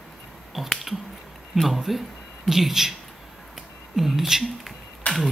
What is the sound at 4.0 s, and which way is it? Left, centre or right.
Speech, centre.